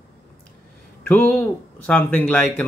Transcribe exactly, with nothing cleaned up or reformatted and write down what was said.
To something like.